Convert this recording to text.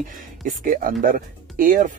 इसके अंदर एयर।